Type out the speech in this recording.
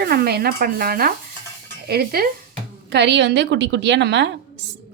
நம்ம என்ன பண்ணலான்னா, எடுத்து கறி வந்து குட்டி குட்டியாக நம்ம.